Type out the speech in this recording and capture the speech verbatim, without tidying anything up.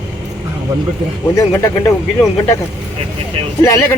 ಬಂದ್ಬಿಡ್ತೀರಾ? ಒಂದೇ ಒಂದು ಗಂಟೆ ಗಂಟೆ ಬಿನ್ನು ಒಂದು ಗಂಟೆ ಇಲ್ಲ ಅಲ್ಲೇ.